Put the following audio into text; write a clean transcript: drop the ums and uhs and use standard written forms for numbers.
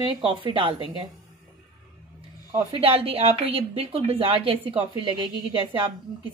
Coffee डाल देंगे। Coffee डाल दी, आपको ये बिल्कुल बाज़ार जैसी कॉफ़ी लगेगी कि जैसे आप किसी।